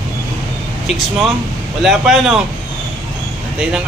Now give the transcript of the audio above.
Chicks mo? Wala pa, no? Antay ng